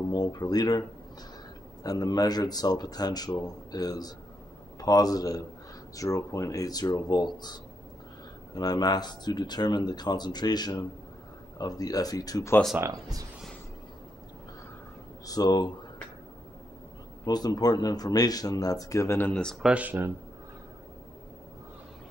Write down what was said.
Mole per liter, and the measured cell potential is positive 0.80 volts. And I'm asked to determine the concentration of the Fe2 plus ions. So, most important information that's given in this question.